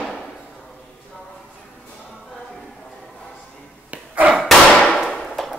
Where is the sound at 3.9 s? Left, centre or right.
Right.